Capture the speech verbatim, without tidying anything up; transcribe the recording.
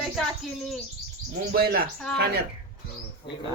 काकीनी. मुंबईला, ठाण्यात.